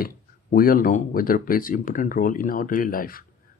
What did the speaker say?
We all know weather plays important role in our daily life.